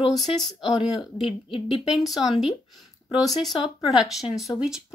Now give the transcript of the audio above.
Process or it depends on the process of production. So which